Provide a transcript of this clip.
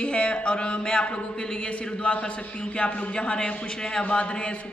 है। और मैं आप लोगों के लिए सिर्फ दुआ कर सकती हूँ कि आप लोग जहाँ रहें खुश रहें, आबाद रहें।